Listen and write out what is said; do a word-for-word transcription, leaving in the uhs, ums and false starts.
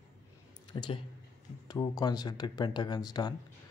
Okay, two concentric pentagons done.